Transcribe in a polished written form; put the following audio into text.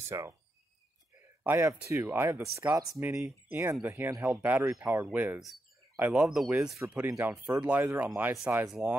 So I have two. I have the ScottsMini and the handheld battery-powered Whiz. I love the Whiz for putting down fertilizer on my size lawn.